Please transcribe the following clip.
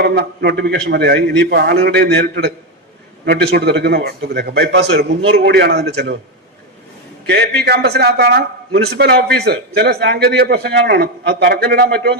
തുറന്ന നോട്ടിഫിക്കേഷൻ വരെയായി. ഇനിയിപ്പോൾ ആളുകളുടെ നേരിട്ട് നോട്ടീസ് കൊടുത്തെടുക്കുന്ന ഘട്ടത്തിലേക്ക് ബൈപ്പാസ് വരും. 300 കോടിയാണ് അതിന്റെ ചെലവ്. KP ക്യാമ്പസിനകത്താണ് municipal office. ചില സാങ്കേതിക പ്രശ്നം കാരണമാണ് അത് തറക്കല്ലിടാൻ പറ്റുമോ.